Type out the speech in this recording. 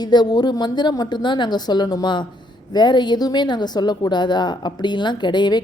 இதை ஒரு மந்திரம் மட்டும்தான் நாங்கள் சொல்லணுமா, வேறு எதுவுமே நாங்கள் சொல்லக்கூடாதா அப்படின்லாம் கிடையவே.